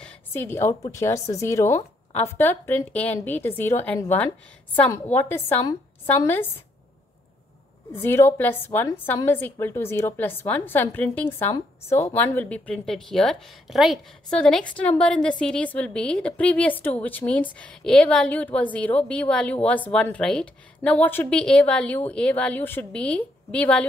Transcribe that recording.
See the output here. So 0 after print A and B, it is 0 and 1. Sum, what is sum? Sum is 0 plus 1. Sum is equal to 0 plus 1. So I'm printing sum. So 1 will be printed here, right? So the next number in the series will be the previous two, which means A value it was 0, B value was 1, right? Now what should be A value? A value should be, B value.